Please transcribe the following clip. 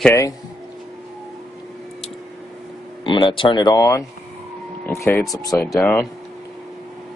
Okay, I'm going to turn it on. Okay, it's upside down.